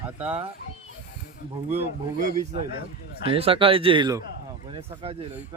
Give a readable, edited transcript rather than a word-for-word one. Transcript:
आता भव्य भव्य बीच जाईल. हे सकाळी येलो. हा, पण हे सकाळचे.